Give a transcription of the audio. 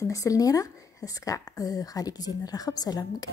ትመስል ነይራ። እስካዕ ካሊእ ግዜ ንራኸብ። ሰላም።